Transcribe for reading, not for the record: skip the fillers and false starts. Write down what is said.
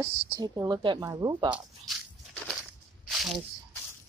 Let's take a look at my rhubarb, because